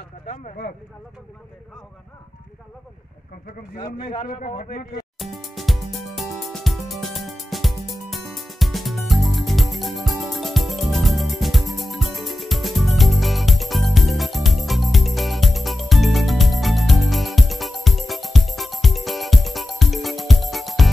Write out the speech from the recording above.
खत्म है। बस कम से कम जीवन में इस तरह का घटना।